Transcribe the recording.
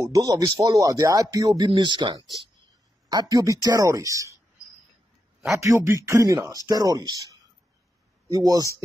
Those of his followers, the IPOB miscreants, IPOB terrorists, IPOB criminals, terrorists. He was